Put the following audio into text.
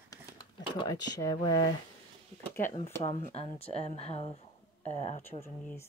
I thought I'd share where you could get them from and how our children use.